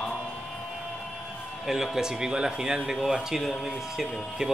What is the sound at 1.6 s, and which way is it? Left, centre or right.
A man's voice, centre.